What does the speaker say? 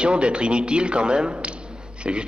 D'être inutile quand même? C'est juste.